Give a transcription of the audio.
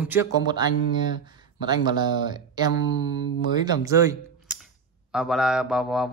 Hôm trước có một anh bảo là em mới làm rơi, bảo là.